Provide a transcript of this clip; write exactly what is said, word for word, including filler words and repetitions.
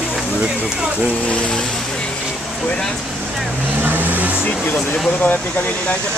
Fuera un sitio donde yo puedo coger pica bien y.